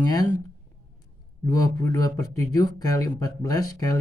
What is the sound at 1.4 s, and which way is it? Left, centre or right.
Speech, centre.